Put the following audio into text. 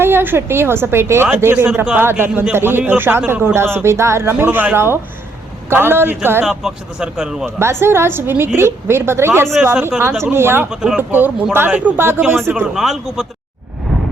ಶೆಟ್ಟಿ ಹೊಸಪೇಟೆ, ರಾಜ್ಯ ದೇವೇಂದ್ರಪ್ಪ ಸರ್ಕಾರಕ್ಕೆ ಹಿಂದೆ ಧನ್ವಂತರಿ, ಮನವಿಗಳ ಶಾಂತಗೌಡ ಸುಬೇದಾರ್, ರಮೇಶ್ ರಾವ್ ಕಲ್ಲೋಲ್ಕರ್, ಭಾರತೀಯ ಜನತಾ ಪಕ್ಷದ ಸರ್ಕಾರ ಇರುವಾಗ ಬಸವರಾಜ್ ಮಿಮಿಕ್ರಿ, ವೀರಭದ್ರಯ್ಯ ಸ್ವಾಮಿ, ಕಾಂಗ್ರೆಸ್ ಸರ್ಕಾರ ಇದ್ದಾಗಲೂ ಆಂಜನೇಯ ಮನವಿ ಪತ್ರಗಳು ಉಟುಕೂರ್ ಮುಂತಾದವರು ಕೊಡಲಾಯಿತು. ಮುಖ್ಯಮಂತ್ರಿಗಳು ಭಾಗವಹಿಸಿದ್ರು. ನಾಲ್ಕು ಪತ್ರ.